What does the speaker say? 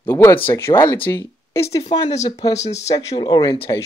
The word sexuality is defined as a person's sexual orientation.